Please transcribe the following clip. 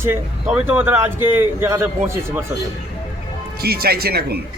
তবে তো তারা আজকে এই জায়গাতে পৌঁছেছে প্রশাসন। কি চাইছেন এখন?